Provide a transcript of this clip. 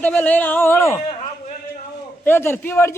તમે લઈને આવો હળો. એ ઝડપી વળજો.